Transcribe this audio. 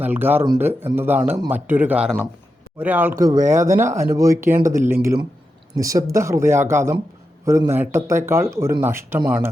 നൽകാറുണ്ട് എന്നതാണ് മറ്റൊരു കാരണം. ഒരാൾക്ക് വേദന അനുഭവിക്കേണ്ടതില്ലെങ്കിലും നിശബ്ദ ഹൃദയാഘാതം ഒരു നേട്ടത്തേക്കാൾ ഒരു നഷ്ടമാണ്.